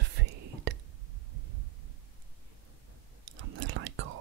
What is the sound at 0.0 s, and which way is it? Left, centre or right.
Whispering, right.